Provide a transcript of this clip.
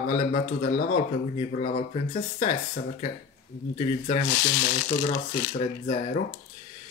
Alle battute alla volpe, quindi per la volpe in se stessa, perché utilizzeremo piombo molto grosso, il 3-0.